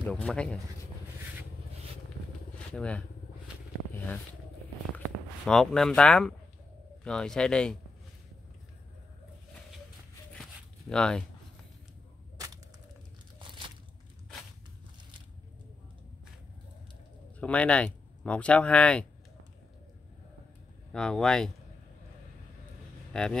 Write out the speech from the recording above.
Đụng máy rồi. Đúng rồi. Hả? 158. Rồi xoay đi. Rồi. Số mấy đây? 162. Rồi quay. Đẹp nha.